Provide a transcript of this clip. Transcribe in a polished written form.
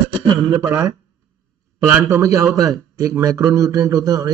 हमने पढ़ा है प्लांटों में क्या होता है, एक मैक्रोन्यूट्रिएंट होता है और